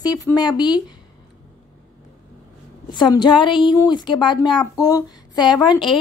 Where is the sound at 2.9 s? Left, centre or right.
Centre.